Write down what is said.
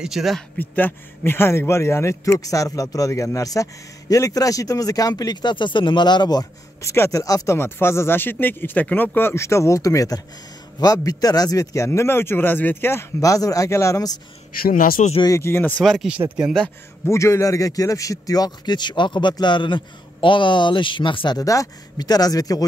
Ichida bitta mexanik bor, ya'ni tok sarflab turadigan narsa. Elektroshitimizni komplektatsiyasida nimalari bor? Пускатель, avtomat, фазозащитник, ikkita knopka va 3 ta voltmetr va bitta разведка. Nima uchun разведка? Ba'zi bir akalarimiz shu nasos joyiga kelganda svarka ishlatganda bu joylarga kelib shitni yoqib ketish oqibatlarini olish maqsadida bitta разведка.